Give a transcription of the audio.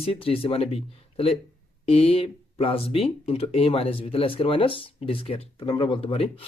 C, three C মানে B. তাহলে A plus B into A minus B, তাহলে square minus B square. তাহলে আমরা বলতে পারি।